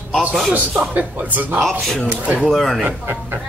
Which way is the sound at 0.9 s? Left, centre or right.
Right.